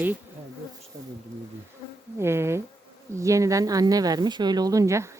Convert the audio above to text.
He, 4 kışta buldum. Yeniden anne vermiş. Öyle olunca.